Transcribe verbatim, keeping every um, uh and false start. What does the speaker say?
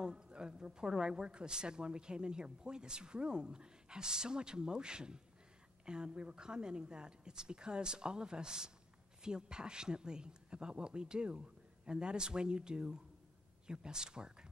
A reporter I worked with said when we came in here, boy, this room has so much emotion. And we were commenting that it's because all of us feel passionately about what we do, and that is when you do your best work.